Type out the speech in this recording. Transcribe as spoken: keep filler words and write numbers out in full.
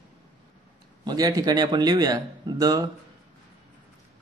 मग या ठिकाणी आपण लिहूया द.